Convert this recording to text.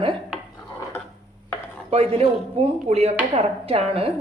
അപ്പോൾ ഇതിന് ഉപ്പും പുളിയൊക്കെ കറക്റ്റാണ്.